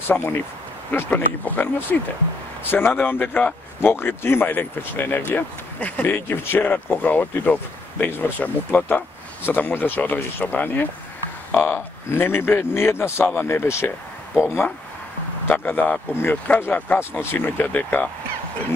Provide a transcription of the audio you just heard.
Само нив? Зошто не ги поканува сите? Се надевам дека во Охрид ќе има електрична енергија, бидејќи вчера кога отидов да извршам уплата, за да може да се одржи собрание, ни една сала не беше полна, така да ако ми откажаа касно синоќа дека